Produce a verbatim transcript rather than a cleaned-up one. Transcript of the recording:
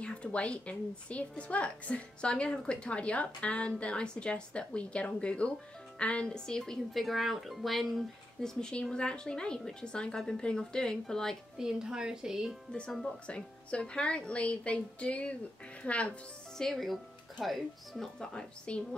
Have to wait and see if this works. So I'm gonna have a quick tidy up, and then I suggest that we get on Google and see if we can figure out when this machine was actually made, which is something I've been putting off doing for like the entirety of this unboxing. So apparently they do have serial codes, not that I've seen one.